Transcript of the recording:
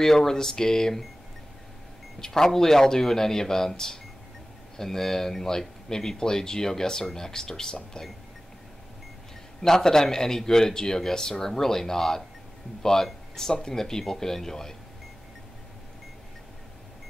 Over this game, which probably I'll do in any event, and then like maybe play GeoGuessr next or something. Not that I'm any good at GeoGuessr, I'm really not, but something that people could enjoy.